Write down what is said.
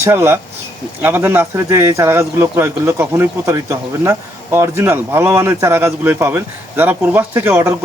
ইনশাল্লাহ আমাদের নার্সারিতে এই চারা গাছগুলো ক্রয় করলে কখনোই প্রতারিত হবেন না। অরিজিনাল ভালো মানের চারা গাছগুলোই পাবেন। যারা প্রবাস থেকে অর্ডার।